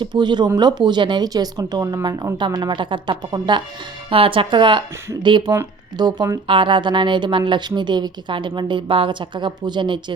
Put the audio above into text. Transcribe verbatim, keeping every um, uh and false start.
పూజ రూమ్లో పూజ అనేది చేసుకుంటూ ఉన్న ఉంటామన్నమాట. తప్పకుండా చక్కగా దీపం ధూపం ఆరాధన అనేది మన లక్ష్మీదేవికి కానివ్వండి, బాగా చక్కగా పూజ అనేది.